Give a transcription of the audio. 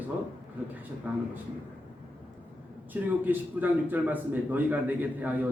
그렇게 하셨다 하는 것입니다. 출애굽기 19장 6절 말씀에 너희가 내게 대하여